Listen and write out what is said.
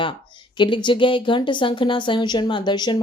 કેટલીક જગ્યાએ ઘંટ શંખના સંયોજનમાં દર્શન.